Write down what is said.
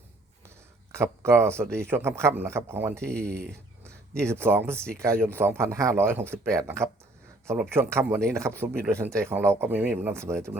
ครับก็สวัสดีช่วงค่ำๆนะครับของวันที่ 22 พฤศจิกายน 2568 นะครับ สำหรับช่วงค่ำวันนี้นะครับซุ้มมีโดยทันใจของเราก็มีนำเสนอจำนวน